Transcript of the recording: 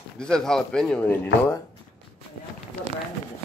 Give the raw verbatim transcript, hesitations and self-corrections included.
This has jalapeno in it, you know that? Oh, yeah? What brand is it?